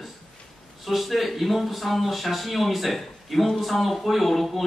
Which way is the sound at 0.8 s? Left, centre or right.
Centre.